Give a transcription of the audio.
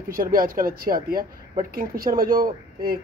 Fisher भी आजकल अच्छी आती है, बट किंगफिशर में जो एक